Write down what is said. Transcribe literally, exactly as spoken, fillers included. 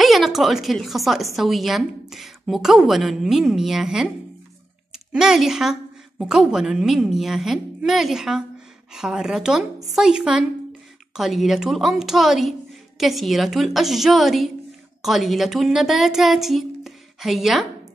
هيا نقرأ الخصائص سويا. مكون من مياه مالحة، مكون من مياه مالحة، حارة صيفا، قليلة الأمطار، كثيرة الأشجار، قليلة النباتات. هيا.